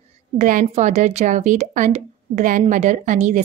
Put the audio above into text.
Grandfather Javid and grandmother Ani.